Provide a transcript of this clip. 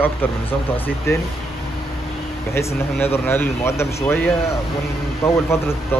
أكتر من نظام تقسيط تاني، بحيث ان إحنا نقدر نقلل المقدم شوية ونطول فترة.